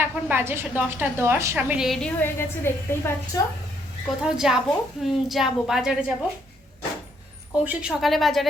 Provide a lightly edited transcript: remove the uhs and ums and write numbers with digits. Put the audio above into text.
এখন বাজে 10টা 10, আমি রেডি হয়ে গেছি, দেখতেই পাচ্ছ। কোথাও যাব, বাজারে যাব। কৌশিক সকালে বাজারে।